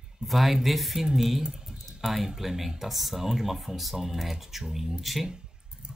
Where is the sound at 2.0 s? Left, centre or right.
Centre.